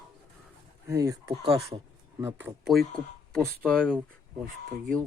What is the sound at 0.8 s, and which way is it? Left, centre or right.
Speech, centre.